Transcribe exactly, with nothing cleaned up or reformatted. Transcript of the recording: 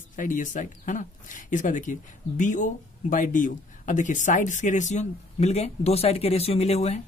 Side ये side, है ना। इसका देखिए B O by D O. अब देखिए साइड्स के रेशियो मिल गए, दो साइड के रेशियो मिले हुए हैं।